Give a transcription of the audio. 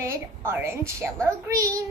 Red, orange, yellow, green.